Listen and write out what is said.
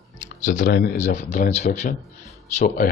The drainage fraction. So I